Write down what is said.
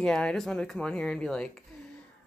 Yeah, I just wanted to come on here and be like,